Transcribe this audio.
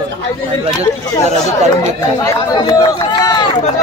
आणि रजत, आपला रजत चालून देत नाही.